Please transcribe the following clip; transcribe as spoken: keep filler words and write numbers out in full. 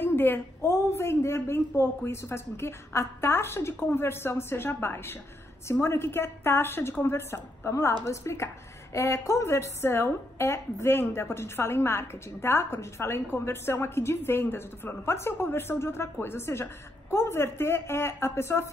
Vender ou vender bem pouco. Isso faz com que a taxa de conversão seja baixa. Simone, o que que é taxa de conversão? Vamos lá, vou explicar. É, conversão é venda, quando a gente fala em marketing, tá? Quando a gente fala em conversão aqui de vendas, eu tô falando, pode ser conversão de outra coisa, ou seja, converter é a pessoa